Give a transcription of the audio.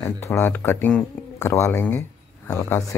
थोड़ा कटिंग करवा लेंगे हल्का से।